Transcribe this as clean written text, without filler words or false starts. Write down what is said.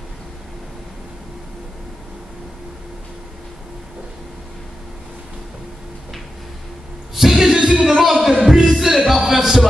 Ce que Jésus nous demande de briser les parfums ce matin.